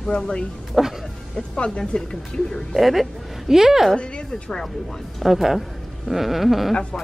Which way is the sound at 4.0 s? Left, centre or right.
Left.